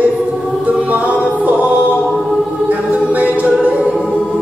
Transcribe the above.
The minor fall and the major lift.